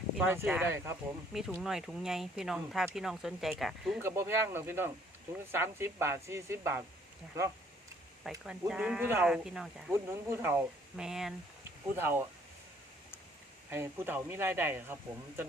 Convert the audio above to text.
พี่น้องจ๋า ซื้อได้ครับผม มีถุงน้อยถุงใหญ่พี่น้อง ถ้าพี่น้องสนใจกะ ถุงกับบ่แพงหรอกพี่น้องถุง30 บาท 40 บาทเนาะ ไปก่อนจ้า อุดหนุนผู้เฒ่า พี่น้องจ้า อุดหนุนผู้เฒ่า แมน ผู้เฒ่า ให้ผู้เฒ่ามีรายได้ครับผมจะ